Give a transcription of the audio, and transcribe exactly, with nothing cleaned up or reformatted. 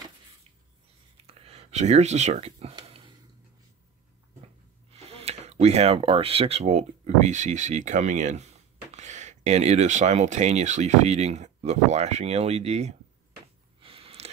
So here's the circuit. We have our six volt V C C coming in, and it is simultaneously feeding the flashing L E D.